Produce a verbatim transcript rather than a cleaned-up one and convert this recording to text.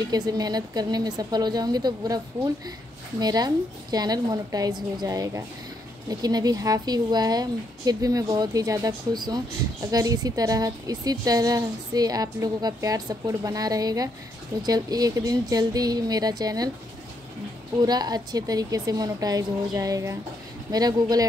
तरीके से मेहनत करने में सफल हो जाऊंगी तो पूरा फुल मेरा चैनल मोनेटाइज हो जाएगा। लेकिन अभी हाफ ही हुआ है, फिर भी मैं बहुत ही ज़्यादा खुश हूँ। अगर इसी तरह इसी तरह से आप लोगों का प्यार सपोर्ट बना रहेगा तो जल एक दिन जल्दी ही मेरा चैनल पूरा अच्छे तरीके से मोनेटाइज हो जाएगा। मेरा गूगल।